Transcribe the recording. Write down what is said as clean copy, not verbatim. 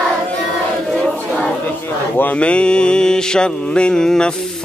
ومن شر.